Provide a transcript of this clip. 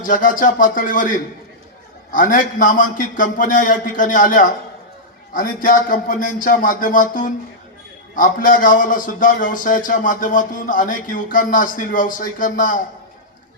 जगाच्या पातळीवरील अनेक नामांकित कंपन्या या ठिकाणी आल्या आणि त्या कंपन्यांच्या माध्यमातून आपल्या गावाला सुद्धा व्यवसायाच्या माध्यमातून अनेक युवकांना असतील, व्यावसायिकांना.